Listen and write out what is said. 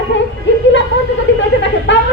ইনকিলাব মঞ্চ যদি বেঁচে থাকে।